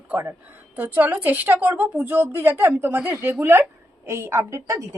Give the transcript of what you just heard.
করার। তো চলো, চেষ্টা করব পুজো অবধি যাতে আমি তোমাদের রেগুলার এই আপডেটটা দিতে।